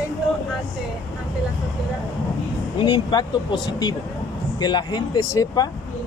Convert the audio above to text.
Ante la sociedad. Un impacto positivo, que la gente sepa.